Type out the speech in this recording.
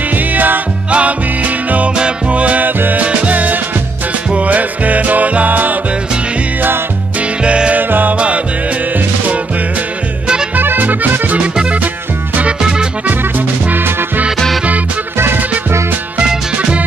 A mí no me puede ver, después que no la vestía ni le daba de comer.